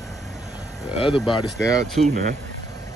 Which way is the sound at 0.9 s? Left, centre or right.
Centre.